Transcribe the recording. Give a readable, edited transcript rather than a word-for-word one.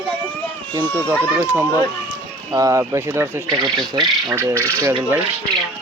কিন্তু যতটুকু সম্ভব বেশি দেওয়ার চেষ্টা করতেছে আমাদের সিরাজুল ভাই।